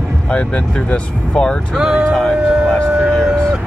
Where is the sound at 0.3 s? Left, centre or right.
Centre.